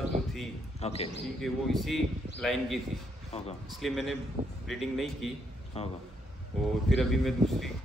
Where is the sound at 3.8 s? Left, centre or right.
Centre.